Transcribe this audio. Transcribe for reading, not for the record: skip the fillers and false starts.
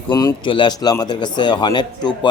চলে আসলো আমাদের কাছে হর্নেট 2.